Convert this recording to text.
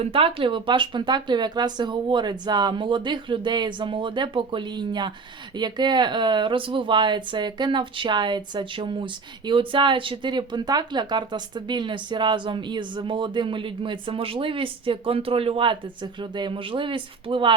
Пентаклів, і Паж Пентаклів якраз і говорить за молодих людей, за молоде покоління, яке розвивається, яке навчається чомусь. І оця чотири пентакля, карта стабільності разом із молодими людьми, це можливість контролювати цих людей, можливість впливати.